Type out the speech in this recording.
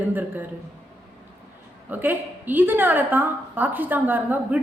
இருந்திருக்காரு. ஓகே, இதனால தான் பாகிஸ்தான்காரங்க.